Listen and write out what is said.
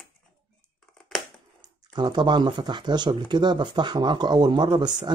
أنا طبعا ما فتحتهاش قبل كده، بفتحها معاكم أول مرة، بس.